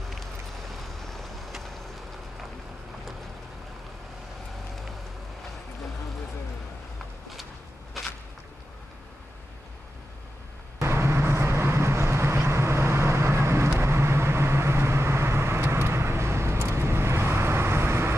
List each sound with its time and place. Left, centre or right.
0.1 s vehicle: centre
10.8 s vehicle: right